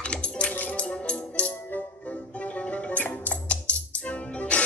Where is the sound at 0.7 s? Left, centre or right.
Left.